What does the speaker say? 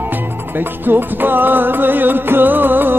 Mektupları yırtıp.